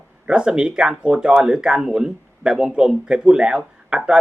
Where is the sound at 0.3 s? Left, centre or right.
Centre.